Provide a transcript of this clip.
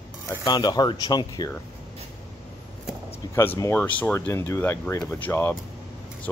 I found a hard chunk here. It's because Morosaur didn't do that great of a job. So